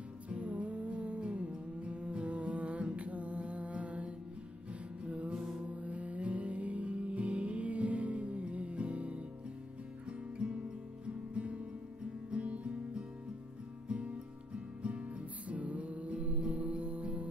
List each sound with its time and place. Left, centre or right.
0.3 s music: right
5.3 s mantra: centre
5.7 s music: right
13.8 s music: right
15.4 s music: right